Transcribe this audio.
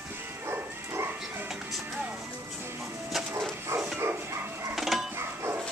(no speech)